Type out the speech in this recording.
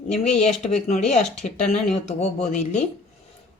ನಿಮಗೆ ಎಷ್ಟು ಬೇಕು ನೋಡಿ ಅಷ್ಟು ಹಿಟ್ಟನ್ನು ನೀವು ತೊಗೋಬೋದು ಇಲ್ಲಿ.